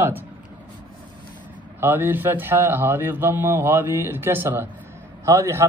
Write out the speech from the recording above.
هذه الفتحة، هذه الضمة، وهذه الكسرة. هذه.